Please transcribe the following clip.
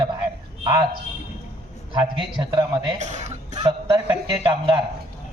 बाहेर. आज खाजगी क्षेत्रामध्ये 70% कामगार.